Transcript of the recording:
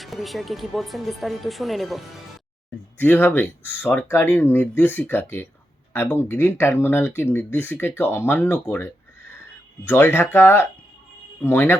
বিষয়কে কি বলছেন বিস্তারিত শুনে নেব। যেভাবে সরকারি নির্দেশিকাকে এবং গ্রিন ট্রাইব্যুনালকে নির্দেশিকাকে অমান্য করে জলঢাকা ময়না।